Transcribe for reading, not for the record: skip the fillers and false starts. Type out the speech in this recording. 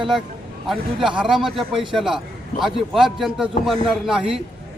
आणि तुझ्या हरामाच्या पैशाला अजिबात जनता जुमानणार नाही.